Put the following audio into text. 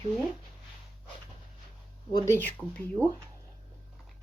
П'ю. Водичку п'ю.